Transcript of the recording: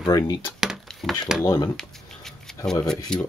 Very neat initial alignment. However, if you